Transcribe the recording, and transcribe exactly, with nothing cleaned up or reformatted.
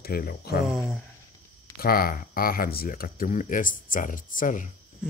Thei lo kha. Kha a han ziah ka tum S char char.